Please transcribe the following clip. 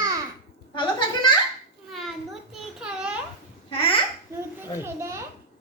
ভালো থাকে না? হ্যাঁ, লুচি খেলে। হ্যাঁ, লুচি খেলে।